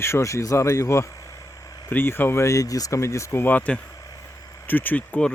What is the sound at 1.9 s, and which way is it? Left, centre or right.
Speech, left.